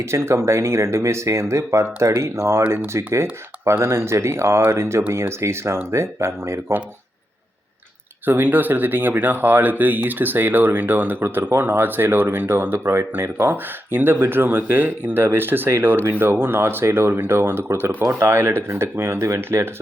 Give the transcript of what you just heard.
Kitchen come dining ரெண்டுமே சேர்ந்து 10 அடி 4 இன்ச்சுக்கு 15 அடி 6 இன்ச்சு அப்படிங்கிற சைஸில் வந்து பிளான் பண்ணியிருக்கோம். ஸோ விண்டோஸ் எடுத்துட்டிங்க அப்படின்னா ஹாலுக்கு ஈஸ்ட் சைடில் ஒரு விண்டோ வந்து கொடுத்துருக்கோம். நார்த் சைடில் ஒரு விண்டோ வந்து ப்ரொவைட் பண்ணியிருக்கோம். இந்த பெட்ரூமுக்கு இந்த வெஸ்ட் சைடில் ஒரு விண்டோவும் நார்த் சைடில் ஒரு விண்டோவும் வந்து கொடுத்துருக்கோம். டாய்லெட்டுக்கு ரெண்டுக்குமே வந்து வென்டிலேட்டர்ஸ்.